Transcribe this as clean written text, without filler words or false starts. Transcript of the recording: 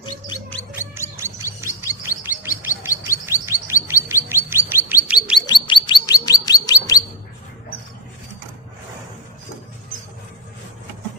(no speech)